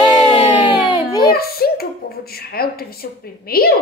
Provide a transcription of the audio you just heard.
Foi assim que o povo de Israel teve seu primeiro